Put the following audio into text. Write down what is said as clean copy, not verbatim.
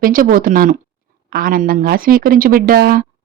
పెంచబోతున్నాను. ఆనందంగా స్వీకరించు బిడ్డా.